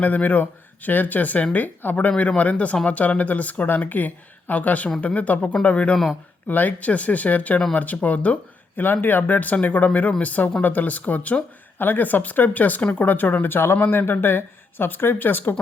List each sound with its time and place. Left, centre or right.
0.0 s speech: left